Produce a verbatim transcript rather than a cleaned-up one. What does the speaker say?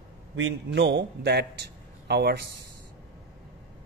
We know that our